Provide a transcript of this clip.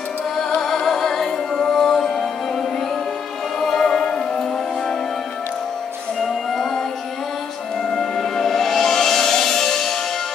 Fly over the rainbow, why? Then why can't I?